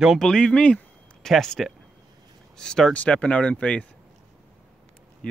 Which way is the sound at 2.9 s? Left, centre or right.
Left.